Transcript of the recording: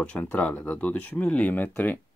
Centrale da 12 mm.